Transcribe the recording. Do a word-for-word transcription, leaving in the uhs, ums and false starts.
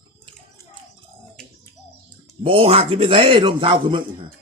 บ่อกหักสิไปใส่ลมเท้าคือมึงฮะ.